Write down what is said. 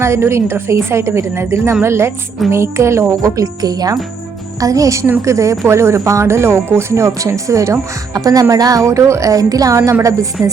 അതിന്റെ ഒരു ഇന്റർഫേസ് ആയിട്ട് വരുന്നത്. ഇതിൽ നമ്മൾ "Let's make a logo" click ചെയ്യാം. അതിനുശേഷം നമുക്ക് ഇതേപോലെ ഒരുപാട് ലോഗോസിന്റെ ഓപ്ഷൻസ് വരും. അപ്പം നമ്മുടെ ആ ഒരു എന്തിലാണ് നമ്മുടെ ബിസിനസ്.